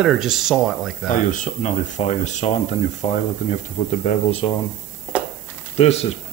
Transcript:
Or just saw it like that? Oh, you saw, no, you saw it, then you file it, then you have to put the bevels on. This is.